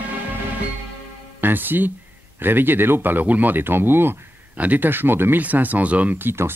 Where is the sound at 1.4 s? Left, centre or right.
Right.